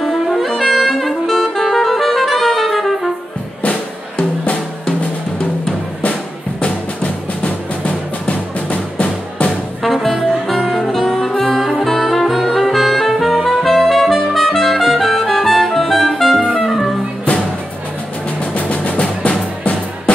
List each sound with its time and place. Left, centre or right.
0.0 s saxophone: centre
1.5 s music: centre
4.2 s music: left
6.6 s music: left
9.8 s music: centre
10.4 s saxophone: centre
11.8 s music: centre
18.4 s music: left